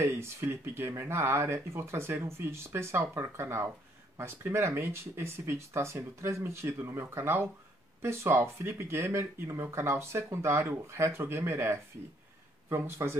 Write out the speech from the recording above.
Felipe Gamer na área e vou trazer um vídeo especial para o canal. Mas primeiramente, esse vídeo está sendo transmitido no meu canal pessoal Felipe Gamer e no meu canal secundário Retro Gamer F. Vamos fazer